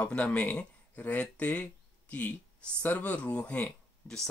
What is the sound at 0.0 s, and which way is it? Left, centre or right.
Speech, centre.